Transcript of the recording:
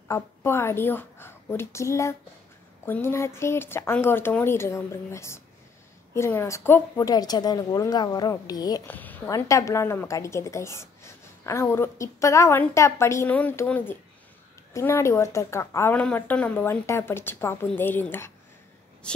அப்பா அடியோ, ஒரு கில்ல கொஞ்ச நேரத்துலேயே அடிச்சு. அங்கே ஒருத்தன் ஓடிட்டு இருக்கான் பாருங்க guys. இருங்க, நான் ஸ்கோப் போட்டு அடித்தா தான் எனக்கு ஒழுங்காக வரும். அப்படியே ஒன் டேப்லாம் நமக்கு அடிக்கிறது கைஸ். ஆனால் ஒரு இப்போ தான் ஒன் டேப் அடிக்கணும்னு தோணுது. பின்னாடி ஒருத்தர் இருக்கான், அவனை மட்டும் நம்ம ஒன் டேப் அடித்து பார்ப்போம் தைரியம் தான்.